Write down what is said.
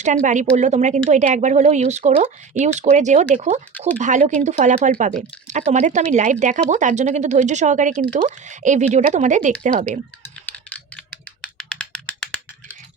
বাড়ি পড়লো, তোমরা কিন্তু এটা একবার হলেও ইউজ করো, ইউজ করে যেও, দেখো খুব ভালো কিন্তু ফলাফল পাবে। আর তোমাদের তো আমি লাইভ দেখাবো, তার জন্য কিন্তু ধৈর্য সহকারে কিন্তু এই ভিডিওটা তোমাদের দেখতে হবে।